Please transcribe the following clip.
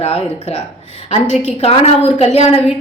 இருக்கிறார். அன்றைக்கு கானாவூர் கல்யாண.